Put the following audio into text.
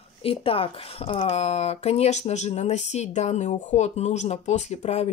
Итак, конечно же, наносить данный уход нужно после правильного.